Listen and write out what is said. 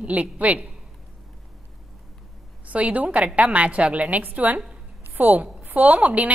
Liquid. So இதுவும் கரெக்டாக match ஆகல. Next one foam. Foam அப்படின்னா